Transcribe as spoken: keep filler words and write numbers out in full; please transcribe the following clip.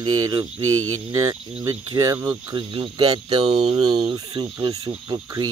Little bit, you're nothing but trouble, 'cause you got those super, super creepy.